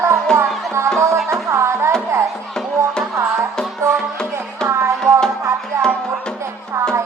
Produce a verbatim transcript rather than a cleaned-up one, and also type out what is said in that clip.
รางวัลชนะเลิศนะคะ ได้แก่สีม่วงนะคะ โดยมีเด็กชายวรทัศน์ยาวุฒิเด็กชาย